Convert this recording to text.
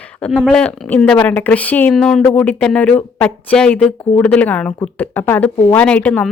നമ്മൾ എന്താ പറയണ്ടേ, ക്രഷ് ചെയ്യുന്നതുകൊണ്ട് കൂടി തന്നെ ഒരു പച്ച ഇത് കൂടുതൽ കാണും കുത്ത്. അപ്പോൾ അത് പോകാനായിട്ട്.